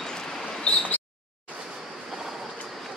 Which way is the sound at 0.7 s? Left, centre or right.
Left.